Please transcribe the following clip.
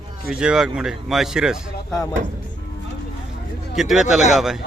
विजय वाघमोडे, माळशिरस. हा, मस्त. किती वेळ त्याला गाव आहे?